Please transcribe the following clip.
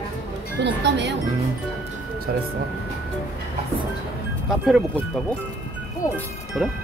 돈 없다며요. 잘했어. 카페를 먹고 싶다고? 어. 그래?